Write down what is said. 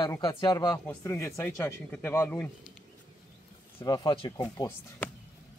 Aruncați iarba, o strângeți aici și în câteva luni se va face compost.